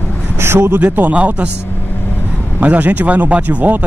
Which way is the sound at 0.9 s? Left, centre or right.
Right.